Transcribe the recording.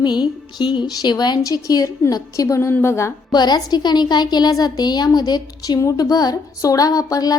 तुम्ही ही शेवयांची खीर नक्की बनवून बघा. बऱ्याच ठिकाणी काय केल्या जाते, यामध्ये चिमूटभर सोडा वापरला.